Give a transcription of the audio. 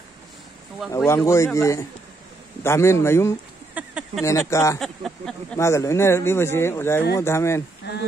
ꯋꯥꯡꯒꯣꯏꯒꯤ ꯙꯥꯃꯦꯟ ꯃꯌꯨꯝ ꯃꯦꯅꯀꯥ, ꯃꯥꯒ ꯂꯣꯏꯅꯔꯛꯂꯤꯕꯁꯤ ꯑꯣꯖꯥ ꯏꯕꯨꯡꯉꯣ ꯙꯥꯃꯦꯟ꯫